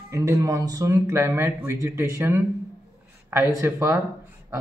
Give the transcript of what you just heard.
Indian monsoon, climate, vegetation, ISFR.